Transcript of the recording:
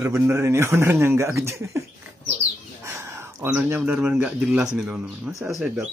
Bener-bener ini ownernya nggak, ownernya benar-benar nggak jelas nih teman-teman. Masa saya